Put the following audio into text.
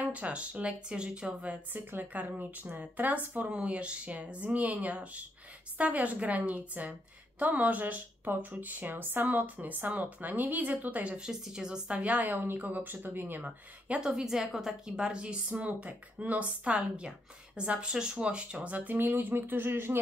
Zakończasz lekcje życiowe, cykle karmiczne, transformujesz się, zmieniasz, stawiasz granice, to możesz poczuć się samotny, samotna. Nie widzę tutaj, że wszyscy cię zostawiają, nikogo przy tobie nie ma. Ja to widzę jako taki bardziej smutek, nostalgia za przeszłością, za tymi ludźmi, którzy już nie